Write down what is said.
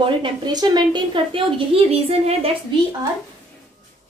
Body temperature maintain करते हैं और यही रीजन है that's we are.